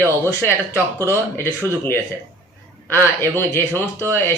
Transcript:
অবশ্যই একটা চক্র এটা সুযোগ নিয়েছে। হ্যাঁ, এবং যে সমস্ত